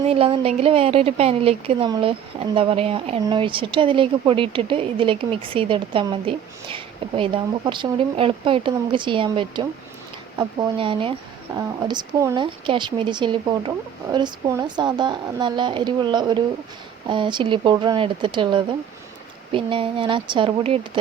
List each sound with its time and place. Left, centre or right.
0.0 s a woman's voice: right